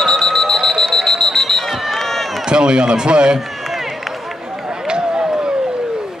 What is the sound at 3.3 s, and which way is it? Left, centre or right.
Run, centre.